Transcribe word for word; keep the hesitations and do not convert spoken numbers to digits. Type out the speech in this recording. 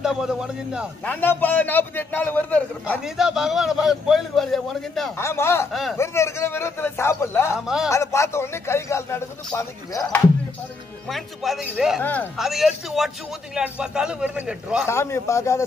போது உனக்கு என்ன? நான் தான் நாற்பத்தி எட்டு நாள் விரதம் இருக்கிறேன். நீ தான் பகவானை பார்க்க கோயிலுக்கு வரையா, உனக்கு என்ன? ஆமா, விரதம் இருக்கிற விரதத்துல சாப்பிடல. ஆமா. அதை பார்த்த உடனே கை கால் நடக்குது, பதைக்குது, மனசு பதைக்குது. அதை எடுத்து உடச்சு ஊத்திக்கலான்னு பார்த்தாலும் விரதம் கட்டுருவோம். சாமியை பார்க்காத.